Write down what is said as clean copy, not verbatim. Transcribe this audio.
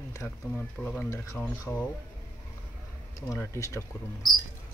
থাক, তোমার পোলাপানদের খাওয়ান খাওয়াও, তোমার আর ডিস্টার্ব করুন না।